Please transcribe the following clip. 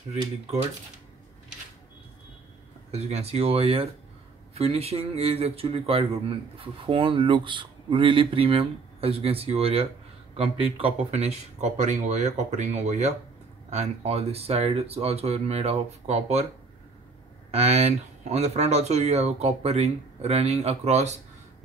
Really good. As you can see over here, finishing is actually quite good. Phone looks really premium, as you can see over here. Complete copper finish, coppering over here, coppering over here, and all this side is also made of copper. And on the front also you have a copper ring running across.